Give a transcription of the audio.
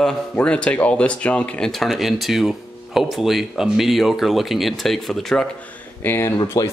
We're gonna take all this junk and turn it into hopefully a mediocre looking intake for the truck and replace.